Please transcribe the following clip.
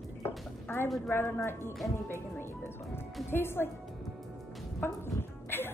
I would rather not eat any bacon than eat this one. It tastes like funky.